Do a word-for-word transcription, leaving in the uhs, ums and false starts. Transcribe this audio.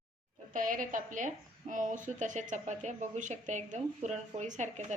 तर तयार आहेत आपल्या मऊसूत अशा चपात्या. बघू शकता, एकदम पुरणपोळीसारख्या.